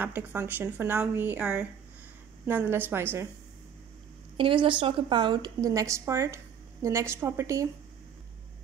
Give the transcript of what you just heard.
Synaptic function. For now, we are nonetheless wiser. Anyways, let's talk about the next part, the next property.